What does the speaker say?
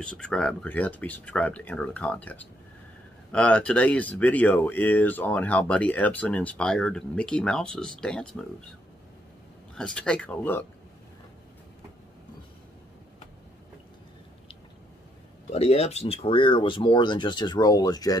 Subscribe, because you have to be subscribed to enter the contest. Today's video is on how Buddy Ebsen inspired Mickey Mouse's dance moves. Let's take a look. Buddy Ebsen's career was more than just his role as Jet.